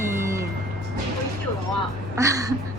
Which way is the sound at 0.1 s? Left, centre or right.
Centre.